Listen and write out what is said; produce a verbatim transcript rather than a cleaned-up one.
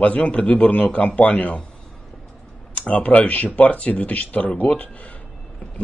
Возьмем предвыборную кампанию правящей партии, две тысячи второй год.